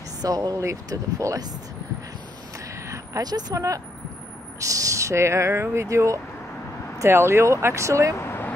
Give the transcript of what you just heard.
So live to the fullest. I just wanna share with you, tell you actually,